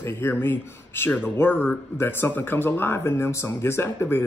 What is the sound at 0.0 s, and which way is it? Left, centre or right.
Speech, left.